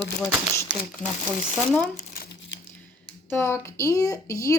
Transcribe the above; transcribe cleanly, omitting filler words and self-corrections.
120 штук написано. Так, і їх.